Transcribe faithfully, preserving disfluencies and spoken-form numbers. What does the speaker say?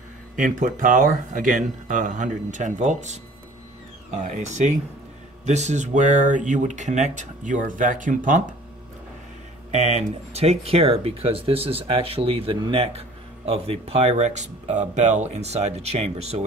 Input power, again, uh, one hundred ten volts, uh, A C. This is where you would connect your vacuum pump. And take care, because this is actually the neck of the Pyrex uh, bell inside the chamber. So